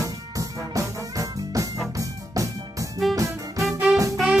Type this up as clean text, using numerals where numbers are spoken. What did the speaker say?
(no speech)